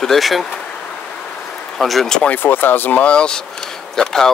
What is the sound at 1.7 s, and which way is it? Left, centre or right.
Speech, centre.